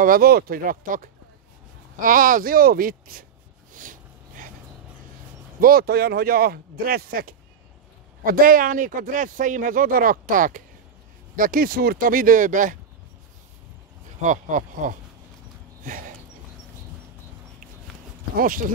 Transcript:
Volt, hogy raktak. Á, az jó vicc. Volt olyan, hogy a dresszek, a Dejánék a dresszeimhez odarakták, de kiszúrtam időbe. Ha, ha, ha. Most az.